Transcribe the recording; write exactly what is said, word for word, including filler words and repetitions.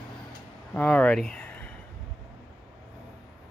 Alrighty.